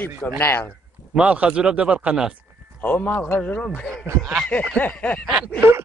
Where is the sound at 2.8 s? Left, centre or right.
Left.